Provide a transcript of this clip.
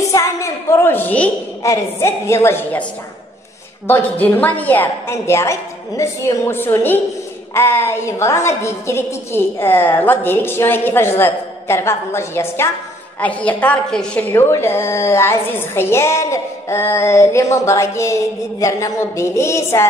Sɛan un projet ar zdat di la JSK. Donc, d'une manière indirecte, Monsieur Moussouni yebɣa ad yekritiki la direction-agi tajdidt n terbaɛt n la JSK, ak yeqqar que Cellul, Ɛaziz Xeyal, les membres-agi i d-terna Mobilis,